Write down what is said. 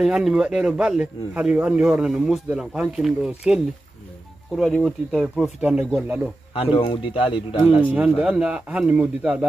Anndi mi waɗ ɗeɗo balɗe, hari anndi hoore no musde lan, ko hankin ɗo selli. Ko ɗum waɗi oti tawi profitande golla ɗo. Hannde on udditaali duɗal ngal? Hannde mi udditaali.